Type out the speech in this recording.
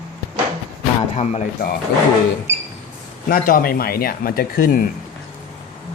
มาทำอะไรต่อก็คือ หน้าจอใหม่ๆเนี่ยมันจะขึ้น